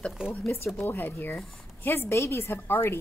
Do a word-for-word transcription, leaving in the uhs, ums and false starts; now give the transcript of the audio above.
The bull, Mister Bullhead here, his babies have already